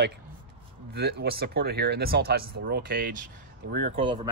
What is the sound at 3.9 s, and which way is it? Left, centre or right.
Cutlery, centre.